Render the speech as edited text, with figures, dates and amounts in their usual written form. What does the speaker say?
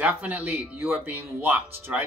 Definitely, you are being watched, right?